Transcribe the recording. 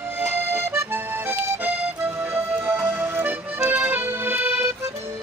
(no speech)